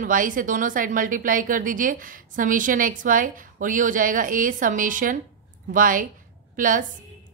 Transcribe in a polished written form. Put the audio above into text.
Y से दोनों side multiply कर दीजिए, summation x Y, और ये हो जाएगा ए summation Y plus.